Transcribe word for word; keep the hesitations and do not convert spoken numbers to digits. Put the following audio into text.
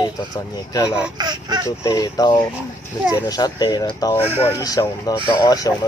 Tao chọn nhẹ cơ là mình tu tê tao mình chế nó sát tê là tao mua ít xong nó tao ó xong nó.